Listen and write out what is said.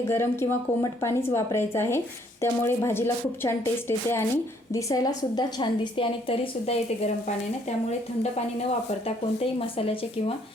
गरम किंवा कोमट पाणीच वापरायचं आहे, त्यामुळे भाजीला खूप छान टेस्ट येते आणि दिसायलासुद्धा छान दिसते आणि तरीसुद्धा येते गरम पाण्याने. त्यामुळे थंड पाणी न वापरता कोणत्याही मसाल्याचे किंवा